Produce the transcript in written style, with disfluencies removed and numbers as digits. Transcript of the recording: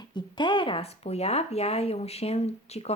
I teraz pojawiają się ci